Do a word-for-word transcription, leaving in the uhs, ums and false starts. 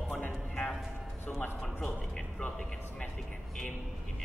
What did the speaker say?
Opponent have so much control. They can drop, they can smash, they can aim in.